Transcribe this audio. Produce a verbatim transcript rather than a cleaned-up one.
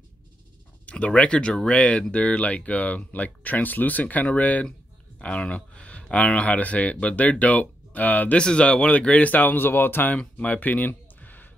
The records are red. They're like uh, like translucent kind of red. I don't know. I don't know how to say it, but they're dope. Uh, this is uh, one of the greatest albums of all time, in my opinion.